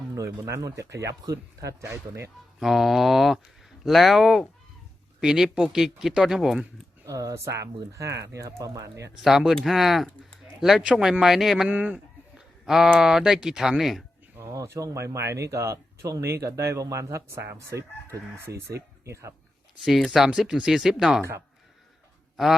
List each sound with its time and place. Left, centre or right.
0.2 s speech: right
2.6 s speech: centre
7.0 s speech: right
9.2 s speech: centre
11.7 s speech: centre
12.6 s speech: centre
14.3 s speech: right
19.0 s speech: right
19.8 s speech: centre
22.4 s speech: centre